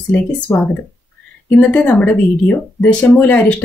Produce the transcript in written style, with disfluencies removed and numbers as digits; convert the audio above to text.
ലേക്ക് സ്വാഗതം. ഇന്നത്തെ നമ്മുടെ വീഡിയോ ദശമൂലാരിഷ്ട.